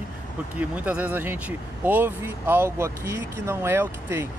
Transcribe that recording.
Porque muitas vezes a gente ouve algo aqui que não é o que tem.